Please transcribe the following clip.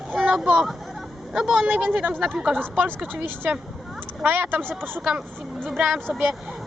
No bo on najwięcej tam zna piłkarzy z Polski oczywiście. A ja tam sobie poszukam, wybrałem sobie.